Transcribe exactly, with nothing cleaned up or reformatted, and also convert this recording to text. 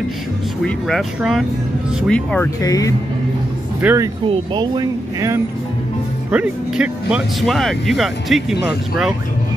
Sweet restaurant, sweet arcade, very cool bowling, and pretty kick butt swag. You got tiki mugs, bro.